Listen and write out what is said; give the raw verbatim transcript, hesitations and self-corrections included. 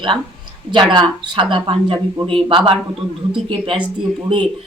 যারা সাদা পাঞ্জাবি পরে, বাবার মতো ধুতিকে প্যাঁচ দিয়ে পরে।